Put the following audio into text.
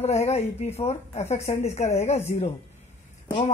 रहेगा EP4, FX and इसका रहेगा 0। अब हम